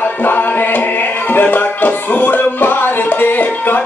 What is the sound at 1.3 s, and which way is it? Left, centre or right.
Music, left.